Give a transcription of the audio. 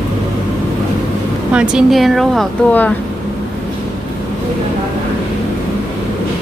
哇，今天肉好多啊！